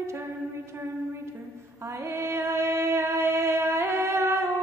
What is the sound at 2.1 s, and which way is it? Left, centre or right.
Music, right.